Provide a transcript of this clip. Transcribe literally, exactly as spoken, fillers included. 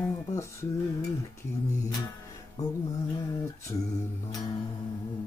ばす君ごがつの。